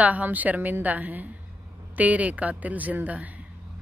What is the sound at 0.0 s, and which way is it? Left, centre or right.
Speech, right.